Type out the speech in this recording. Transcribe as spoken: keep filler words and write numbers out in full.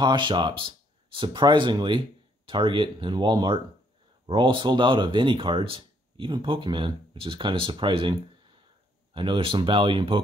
Shops. Surprisingly, Target and Walmart were all sold out of any cards, even Pokemon, which is kind of surprising. I know there's some value in Pokemon.